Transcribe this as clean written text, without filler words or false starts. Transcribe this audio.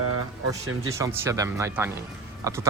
87 najtaniej. A tutaj